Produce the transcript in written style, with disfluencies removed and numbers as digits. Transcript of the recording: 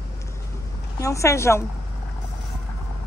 E um feijão.